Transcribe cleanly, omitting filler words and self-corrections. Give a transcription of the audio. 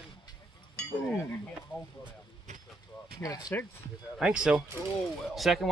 Boom. You got 6? I think so. Second.